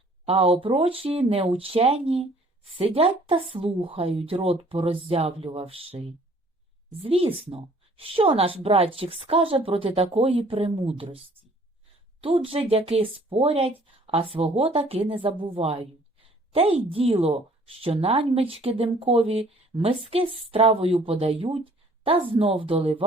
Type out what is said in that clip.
А опрочі неучені сидять та слухають, рот пороззявлювавши. Звісно, що наш братчик скаже проти такої премудрості? Тут же дяки спорять, а свого таки не забувають. Те й діло, що наймички Демкові миски з стравою подають та знов доливають.